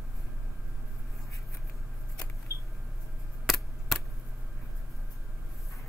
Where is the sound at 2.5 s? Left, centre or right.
Left.